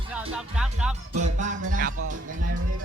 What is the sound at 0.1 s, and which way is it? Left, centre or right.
Music, centre.